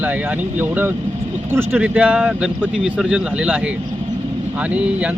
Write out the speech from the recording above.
आहे आणि एवढं उत्कृष्टरित्या गणपती विसर्जन झालेलं आहे आणि.